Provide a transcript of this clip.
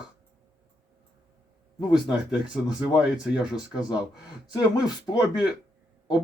Ну, ви знаєте, як це називається, я вже сказав. Це ми в спробі.